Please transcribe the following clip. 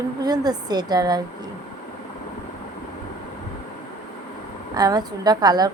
পর্যন্ত সেটার আর কি। আর আমার চুলটা কালার।